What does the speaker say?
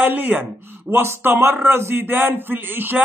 حاليا. واستمر زيدان في الإشادة.